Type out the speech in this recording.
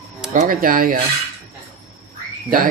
Có cái chai kìa. Chai.